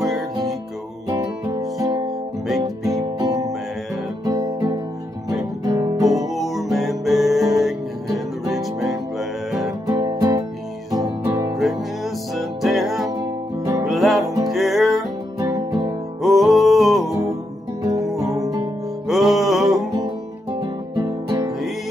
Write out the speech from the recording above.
Where he goes, make the people mad, make the poor man beg and the rich man glad. He's the president, well, I don't care. Oh, oh, oh.